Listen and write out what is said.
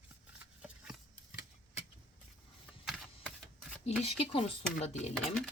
İlişki konusunda diyelim.